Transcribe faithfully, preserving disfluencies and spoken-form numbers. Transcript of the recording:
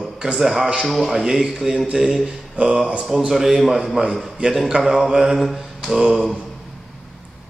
Krze Hášu a jejich klienty a sponzory mají, mají jeden kanál ven.